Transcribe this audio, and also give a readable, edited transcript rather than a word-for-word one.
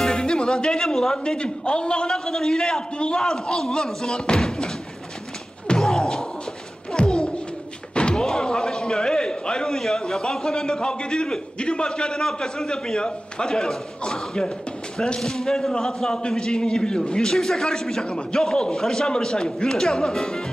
Dedin değil mi lan? Dedim ulan dedim. Allah'ına kadar hile yaptın ulan. Al lan o zaman. Ne oluyor kardeşim ya? Hey ayrılın ya. Ya bankanın önünde kavga edilir mi? Gidin başka yerde ne yapacaksanız yapın ya. Hadi gel. Gel. Ben senin nerede rahat rahat döveceğimi iyi biliyorum. Yürü. Kimse karışmayacak ama. Yok oğlum, karışan marışan yok. Yürü. Gel lan.